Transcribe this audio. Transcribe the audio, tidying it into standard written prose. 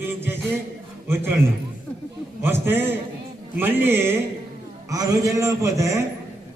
చేసి వచ్చాడు. వస్తే మళ్ళీ ఆ రోజు వెళ్ళకపోతే.